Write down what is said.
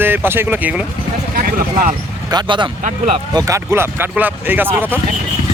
পাশে এগুলো কি? এগুলো কাঠগোলাপ লাল। কাঠ বাদাম, কাঠগোলাপ। ও কাঠগোলাপ, কাঠগোলাপ এই গাছগুলো কত?